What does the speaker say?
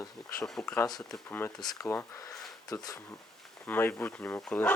Якщо покрасити, помити скло, тут в майбутньому, коли